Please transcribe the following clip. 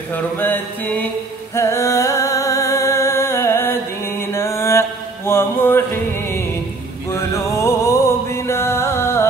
بحرمة هادينا ومعين قلوبنا.